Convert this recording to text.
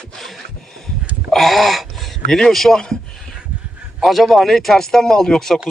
Ah, geliyor şu an. Acaba neyi tersten mi aldı yoksa?